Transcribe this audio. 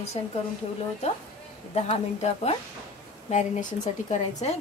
Marination करून ठेवलं होतं. 10 मिनटं आपण मॅरिनेशनसाठी करायचं आहे.